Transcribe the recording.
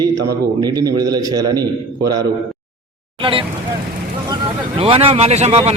తమకు నీటిని విడుదల చేయాలని కోరారు. నువ్వనా మల్లేశం బాబా?